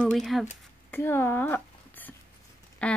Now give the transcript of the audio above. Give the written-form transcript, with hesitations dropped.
We have got.